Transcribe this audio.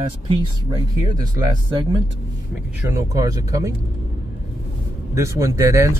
Last piece right here, this last segment, making sure no cars are coming. This one dead ends.